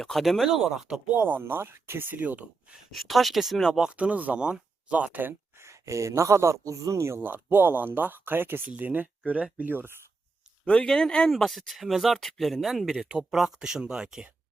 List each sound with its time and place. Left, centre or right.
0.0 s speech: centre
1.1 s speech: right
1.4 s speech: right
2.7 s speech: centre
3.9 s speech: right
5.5 s speech: right
7.2 s speech: right
10.7 s speech: centre